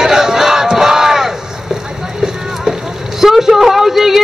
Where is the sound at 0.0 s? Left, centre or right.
Centre.